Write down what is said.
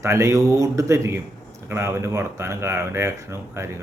തലയോട് തരിക്കും കിടാവിന്റെ വർത്താനം, കിടാവിന്റെ ആക്ഷനും കാര്യങ്ങളും.